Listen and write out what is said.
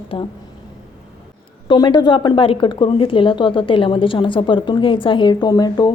Tomato जो आपण बारीक कट करून घेतलेला तो आता तेलामध्ये छान असा परतून घ्यायचा आहे. टोमॅटो.